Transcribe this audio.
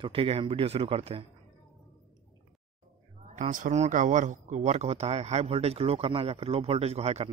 तो ठीक है, हम वीडियो शुरू करते हैं। ट्रांसफार्मर का वर्क होता है हाई वोल्टेज को लो करना या फिर लो वोल्टेज को हाई करना।